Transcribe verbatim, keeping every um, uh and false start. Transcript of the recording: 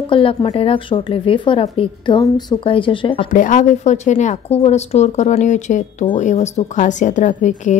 કલાક માટે રાખશો એટલે વેફર આપણી એકદમ સુકાઈ જશે. આપણે આ વેફર છે ને આખું વર્ષ સ્ટોર કરવાની હોય છે, તો એ વસ્તુ ખાસ યાદ રાખવી કે.